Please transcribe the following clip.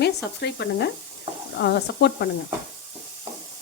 Subscribe பண்ணுங்கள், support பண்ணுங்கள்.